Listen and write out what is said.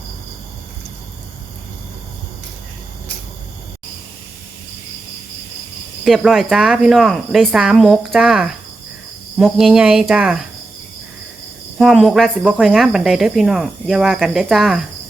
เรียบร้อยจ้าพี่น้องได้3หมกจ้า หมกใหญ่ๆจ้า ห่อหมกแล้วสิบ่ค่อยงามปานใดเด้อพี่น้องอย่าว่ากันเด้อจ้า